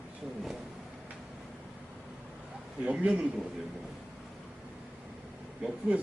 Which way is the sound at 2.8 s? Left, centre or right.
Centre.